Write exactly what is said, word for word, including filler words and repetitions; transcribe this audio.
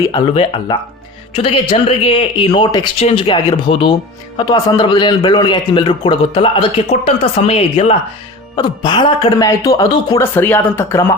ಅಲ್ವೇ ಅಲ್ಲ. ಜೊತೆಗೆ ಜನರಿಗೆ ಈ ನೋಟ್ ಎಕ್ಸ್ಚೇಂಜ್ಗೆ ಆಗಿರಬಹುದು ಅಥವಾ ಆ ಸಂದರ್ಭದಲ್ಲಿ ಏನು ಬೆಳವಣಿಗೆ ಆಯ್ತು ನಿಮ್ಮೆಲ್ಲರಿಗೂ ಕೂಡ ಗೊತ್ತಲ್ಲ. ಅದಕ್ಕೆ ಕೊಟ್ಟಂಥ ಸಮಯ ಇದೆಯಲ್ಲ, ಅದು ಬಹಳ ಕಡಿಮೆ ಆಯಿತು. ಅದು ಕೂಡ ಸರಿಯಾದಂಥ ಕ್ರಮ.